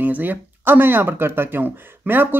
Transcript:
है, सही है। अब मैं यहाँ पर करता क्या हूँ, मैं आपको